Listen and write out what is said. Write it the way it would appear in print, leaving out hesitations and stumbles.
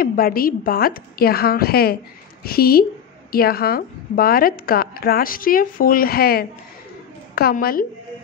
बड़ी बात यह है कि यह भारत का राष्ट्रीय फूल है। कमल।